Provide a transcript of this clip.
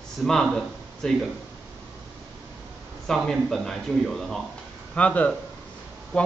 Smart 的这个上面本来就有了哈，它的。光。